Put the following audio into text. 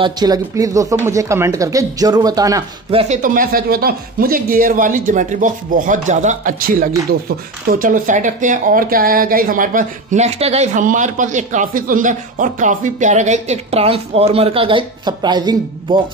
अच्छी लगी प्लीज दोस्तों मुझे कमेंट करके जरूर बताना। वैसे तो मैं सच बताऊं मुझे गियर वाली ज्योमेट्री बॉक्स बहुत ज्यादा अच्छी लगी दोस्तों। तो चलो साइड रखते हैं। और क्या आया गाइस हमारे पास नेक्स्ट है गाइस हमारे पास एक काफी सुंदर और काफी प्यारा गाइस एक ट्रांसफॉर्मर का guys surprising box.